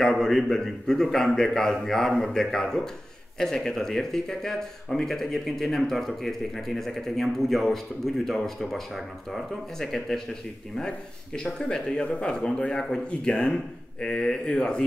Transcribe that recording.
Ébredünk, tudok ám dekázni, hármat dekázok. Ezeket az értékeket, amiket egyébként én nem tartok értéknek, én ezeket egy ilyen bugyuta ostobaságnak tartom, ezeket testesíti meg, és a követői azok azt gondolják, hogy igen, ő az.